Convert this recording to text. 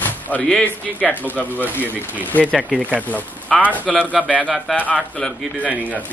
और ये इसकी कैटलॉग का भी बस ये देखिए, ये चेक कीजिए कैटलॉग। 8 कलर का बैग आता है, 8 कलर की डिजाइनिंग आती।